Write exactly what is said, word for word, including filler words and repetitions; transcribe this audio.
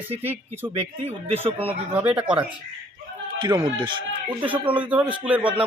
Specific কিছু ব্যক্তি উদ্দেশ্য প্রণোদিতভাবে এটা করাচ্ছে। কিরম উদ্দেশ্য? উদ্দেশ্য প্রণোদিতভাবে স্কুলের বদনাম।